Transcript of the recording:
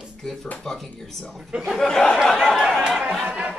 Good for fucking yourself.